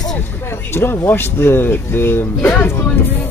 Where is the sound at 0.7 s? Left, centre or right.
Left.